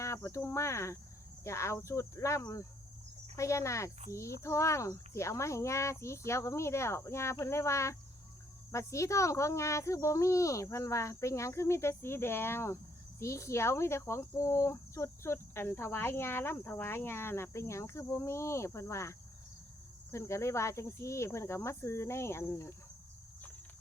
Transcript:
าปทุมมาจะเอาชุดล่ำ พญานาคสีทองสิเอามาให้ย่าสีเขียวก็มีแล้วย่าเพิ่นเลยว่า บัดสีทองของย่าคือบ่มีเพิ่นว่าเป็นหยังคือมีแต่สีแดง สีเขียวมีแต่ของปูชุดอันถวายงาล่ำถวายงาน่ะ เป็นหยังคือบ่มีเพิ่นว่า เพิ่นก็เลยว่าจังซี่ เพิ่นก็มาซื้อในอัน